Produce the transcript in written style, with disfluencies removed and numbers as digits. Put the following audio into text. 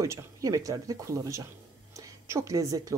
Koyacağım. Yemeklerde de kullanacağım. Çok lezzetli.